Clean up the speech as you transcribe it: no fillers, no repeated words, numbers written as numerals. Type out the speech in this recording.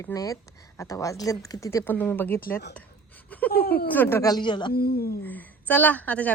नाहीत. आता वाजलेत किती ते पण तुम्ही बघितलेत. छोटं खाली गेला. चला आता.